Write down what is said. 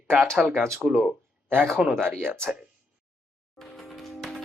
কাঁঠাল গাছগুলো এখনো দাঁড়িয়ে আছে।